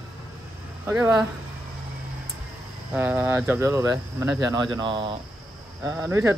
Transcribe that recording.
ဟုတ်ကဲ့ပါ။အာကြောက်ပြောလို့ပဲမနေ့ပြန်တော့ကျွန်တော်အနှွေးထက်။